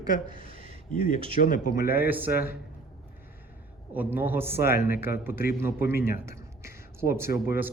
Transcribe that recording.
І, якщо не помиляюся, одного сальника потрібно поміняти. Хлопці обов'язково.